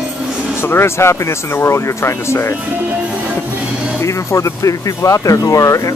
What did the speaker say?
So there is happiness in the world, you're trying to say. Even for the people out there who are